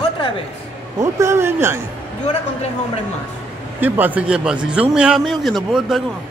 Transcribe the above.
Otra vez. Otra vez, ñaño. Yo ahora con tres hombres más. ¿Qué pasa? ¿Qué pasa? Son mis amigos que no puedo estar con...